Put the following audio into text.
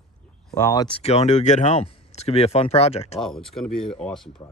Well, it's going to a good home. It's going to be a fun project. Oh, it's going to be an awesome project.